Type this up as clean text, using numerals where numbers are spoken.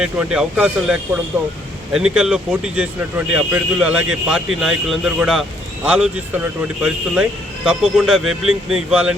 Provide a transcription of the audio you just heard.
అవకాశం లేకపోవడంతో ఎన్నికల్లో పోటీ చేసినటువంటి అభ్యర్థులు అలాగే పార్టీ నాయకులందరూ కూడా ఆలోచిస్తున్నటువంటి పరిస్థితులు ఉన్నాయి. తప్పకుండా వెబ్ లింక్ని ఇవ్వాలని.